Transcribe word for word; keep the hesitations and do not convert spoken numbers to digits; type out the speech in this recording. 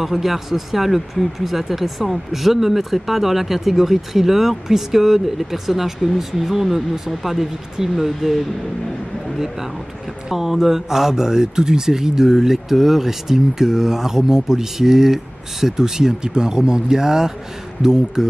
Un regard social plus, plus intéressant. Je ne me mettrai pas dans la catégorie thriller puisque les personnages que nous suivons ne, ne sont pas des victimes des, au départ en tout cas. Ah bah, toute une série de lecteurs estiment qu'un roman policier, c'est aussi un petit peu un roman de gare, donc.